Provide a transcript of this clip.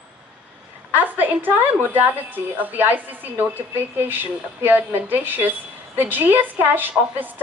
As the entire modality of the ICC notification appeared mendacious, the GSCASH office